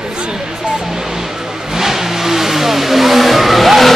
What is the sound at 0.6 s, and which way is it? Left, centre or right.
Speech, centre.